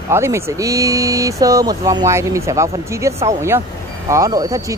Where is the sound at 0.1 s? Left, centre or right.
Centre.